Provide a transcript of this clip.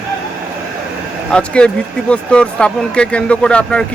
আজকে ভিত্তিপ্রস্তর স্থাপনকে কেন্দ্র করে আপনারা কি